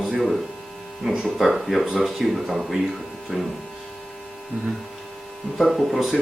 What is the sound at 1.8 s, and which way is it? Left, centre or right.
Speech, centre.